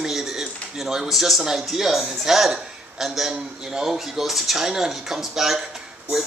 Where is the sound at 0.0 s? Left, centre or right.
Centre.